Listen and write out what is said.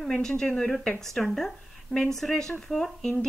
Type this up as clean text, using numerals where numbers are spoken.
Mention ചെയ്യുന്ന ഒരു text ഉണ്ട്, മെൻസുറേഷൻ ഫോർ Indian.